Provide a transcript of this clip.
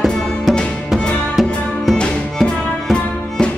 (no speech)